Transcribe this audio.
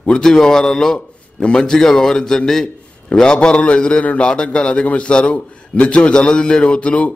వృత్తి వ్యవహారాల్లో మంచిగా వ్యవహరించండి. వ్యాపారంలో ఎదురైన ఆటంకాలు అధిగమిస్తారు. నిత్యం చల్లదిల్లేడు ఒత్తులు.